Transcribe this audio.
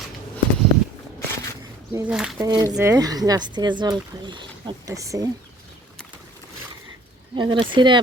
নিজে হাতে যে গাছ থেকে জলপাই পাড়তেছি, এগুলো ছিঁড়ে।